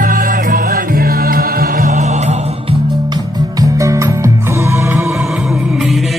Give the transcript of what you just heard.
국민의.